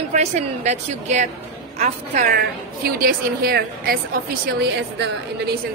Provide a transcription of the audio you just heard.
Impression that you get after few days in here as officially as the Indonesian?